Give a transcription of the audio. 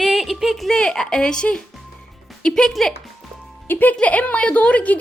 İpek'le Emma'ya doğru gidiyor.